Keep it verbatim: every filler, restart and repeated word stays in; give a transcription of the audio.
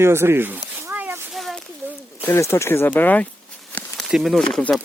Його зріжу. А я тебе піду. Ти листочки забирай. Ти ножиком.